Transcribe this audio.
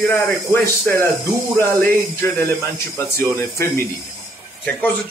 Questa è la dura legge dell'emancipazione femminile. Che cosa